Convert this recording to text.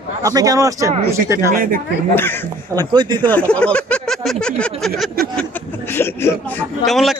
আপনি কেন আসছেন খুশিতে ঠেলায়? কই দিতে পারলাম, কেমন লাগছে?